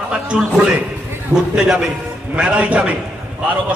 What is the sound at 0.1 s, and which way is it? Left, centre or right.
A man's voice, centre.